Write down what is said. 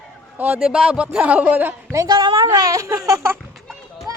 Oh, 'di ba? Abot na abot na. Lain ka na, mare.